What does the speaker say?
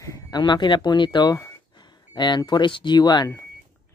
Ang makina po nito, ayan, 4HG1.